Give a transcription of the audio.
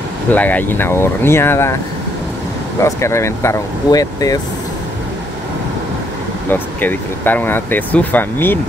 La gallina horneada, los que reventaron cohetes, los que disfrutaron de su familia.